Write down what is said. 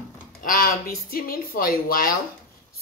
Be steaming for a while.